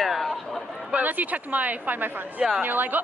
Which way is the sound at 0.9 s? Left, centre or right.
Right.